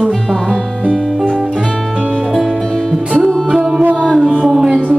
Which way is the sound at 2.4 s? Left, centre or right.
Centre.